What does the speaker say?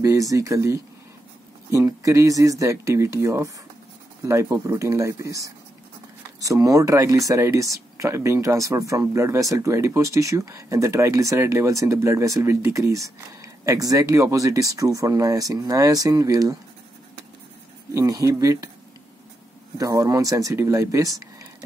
Basically increases the activity of lipoprotein lipase. So more triglyceride is being transferred from blood vessel to adipose tissue, and the triglyceride levels in the blood vessel will decrease. Exactly opposite is true for niacin. Niacin will inhibit the hormone sensitive lipase.